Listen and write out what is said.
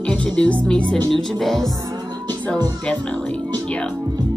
Introduced me to Nujabes, so definitely, yeah.